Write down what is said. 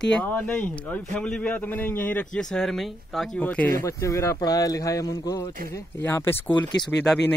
है? हाँ नहीं, अभी फैमिली वगैरह तो मैंने यहीं रखी है शहर में ही, ताकि वो अच्छे से बच्चे वगैरह पढ़ाए लिखाए हम उनको अच्छे से। यहाँ पे स्कूल की सुविधा भी नहीं।